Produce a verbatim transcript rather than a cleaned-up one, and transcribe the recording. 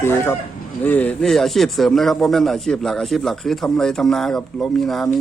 ปีครับ นี่นี่อาชีพเสริมนะครับบ่แม่นอาชีพหลักอาชีพหลักคือทำไรทำนาครับ เรามีนามี